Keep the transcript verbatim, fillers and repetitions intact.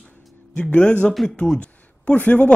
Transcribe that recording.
de grandes amplitudes. Por fim, vou